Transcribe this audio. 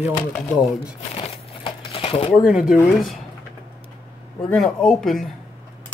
Yelling at the dogs. So what we're going to do is we're going to open.